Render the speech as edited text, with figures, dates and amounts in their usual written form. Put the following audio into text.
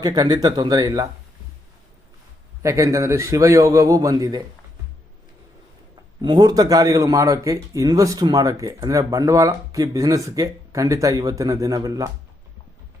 ಖಂಡಿತ ತೊಂದರೆ ಇಲ್ಲ. ಯಾಕೆಂತಂದರೆ ಶಿವಯೋಗವೂ ಬಂದಿದೆ. ಮುಹೂರ್ತ ಕಾರ್ಯಗಳು ಮಾಡೋಕ್ಕೆ, ಇನ್ವೆಸ್ಟ್ ಮಾಡೋಕ್ಕೆ, ಅಂದರೆ ಬಂಡವಾಳಕ್ಕೆ, ಬಿಸ್ನೆಸ್ಗೆ ಖಂಡಿತ ಇವತ್ತಿನ ದಿನವಿಲ್ಲ.